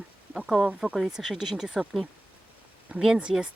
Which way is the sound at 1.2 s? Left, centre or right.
Centre.